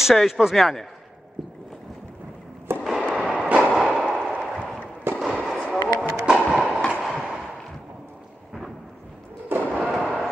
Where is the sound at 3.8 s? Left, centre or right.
Centre.